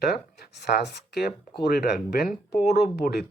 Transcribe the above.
Subscribe করে রাখবেন পরবর্তী।